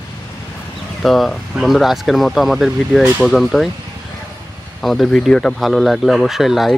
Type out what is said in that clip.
তো বন্ধুরা, আজকের মতো আমাদের ভিডিও এই পর্যন্তই। আমাদের ভিডিওটা ভালো লাগলে অবশ্যই লাইক।